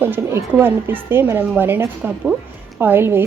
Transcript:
కొంచెం ఎక్కువ అనిపిస్తే మనం 1.5 కప్పు ఆయిల్.